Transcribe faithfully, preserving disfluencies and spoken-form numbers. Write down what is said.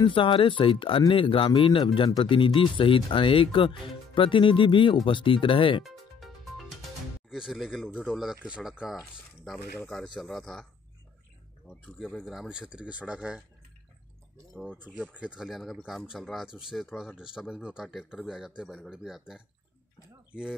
सहारे सहित अन्य ग्रामीण जनप्रतिनिधि सहित अनेक प्रतिनिधि भी उपस्थित रहे। से लेकर लोधी टोला तक की सड़क का डामरीकरण कार्य चल रहा था और चूँकि अपने ग्रामीण क्षेत्र की सड़क है तो चूँकि अब खेत खलिहान का भी काम चल रहा है तो उससे थोड़ा सा डिस्टर्बेंस भी होता है, ट्रैक्टर भी आ जाते हैं, बैलगाड़ी भी आते हैं। ये।